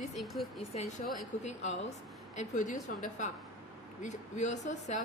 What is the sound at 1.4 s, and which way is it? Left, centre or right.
A woman's voice, left.